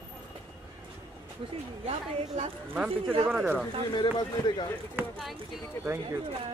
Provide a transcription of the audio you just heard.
खुशी जी यहाँ पे एक लास्ट। मैम पीछे देखो ना जरा। जी मेरे पास नहीं देखा। Thank you. Thank you.